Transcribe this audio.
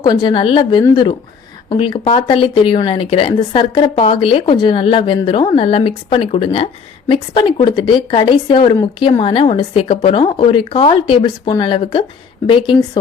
கொஞ்சம் நல்லா வெந்துடும். உங்களுக்கு பார்த்தாலே தெரியும்னு நினைக்கிறேன். இந்த சர்க்கரை பாகுலே கொஞ்சம் நல்லா வெந்துடும். நல்லா மிக்ஸ் பண்ணி கொடுங்க. மிக்ஸ் பண்ணி கொடுத்துட்டு கடைசியாக ஒரு முக்கியமான ஒன்று சேர்க்க போகிறோம். ஒரு 1/4 டேபிள் ஸ்பூன் அளவுக்கு பேக்கிங்.